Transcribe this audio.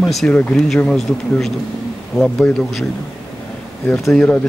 Yra grindžiamas 2 prieš 2. Labai daug žaidimų. Ir tai yra.